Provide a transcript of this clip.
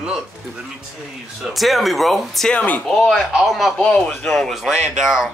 Look, let me tell you something. Tell me, bro. Tell me. Boy, all my boy was doing was laying down.